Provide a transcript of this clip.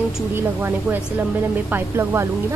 चूड़ी लगवाने को, ऐसे लंबे लंबे पाइप लगवा लूँगी ना।